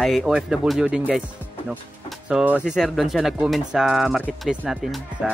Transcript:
Ay OFW din guys, no. So si sir doon siya nag-comment sa marketplace natin sa